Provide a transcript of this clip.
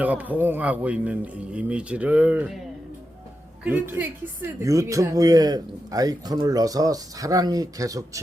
제가 포옹하고 있는 이 이미지를 네. 클림트의 키스 느낌이 유튜브에 아이콘을 넣어서 사랑이 계속.